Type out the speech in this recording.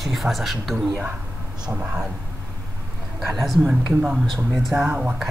Swifa za shidunia, samahani. Ka lazima nike mba msomedza wa